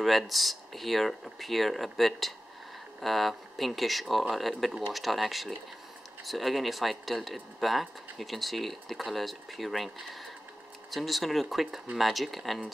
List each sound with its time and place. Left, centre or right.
0.0 s speech: centre